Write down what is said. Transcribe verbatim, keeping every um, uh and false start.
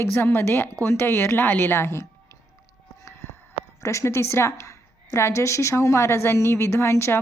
एक्झाममध्ये कोणत्या इयरला आलेला आहे. प्रश्न तिसरा, राजर्षी शाहू महाराजांनी विधवांच्या.